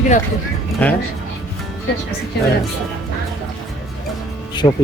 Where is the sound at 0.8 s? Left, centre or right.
Centre.